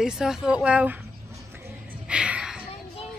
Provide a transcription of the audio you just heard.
So I thought, well,